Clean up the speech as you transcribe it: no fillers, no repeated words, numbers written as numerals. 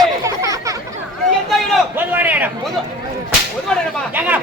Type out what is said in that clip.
இது எந்த இடம்? பொதுவான இடம். பொதுவான இடமா? ஏங்க?